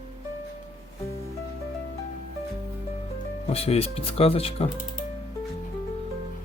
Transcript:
Ось є підсказочка.